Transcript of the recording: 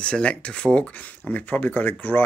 Selecta fork, and we've probably got a